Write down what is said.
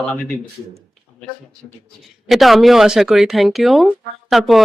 সালামি দিবে, আমরা সে আশা করছি। এটা আমিও আশা করি। Thank you. তারপর।